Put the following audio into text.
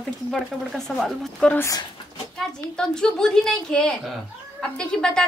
कि बड़का बड़का सवाल मत करस। का जी तंचो बुद्धि नहीं खे। अब देखी बता।